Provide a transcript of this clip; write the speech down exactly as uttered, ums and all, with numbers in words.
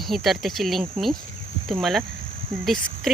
ही तर त्याची लिंक मी तुम्हाला डिस्क्रिप.